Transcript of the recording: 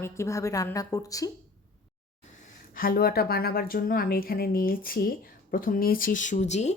আমি কিভাবে রান্না করছি। হালুয়াটা বানাবার জন্য আমি এখানে নিয়েছি, প্রথম নিয়েছি সুজি।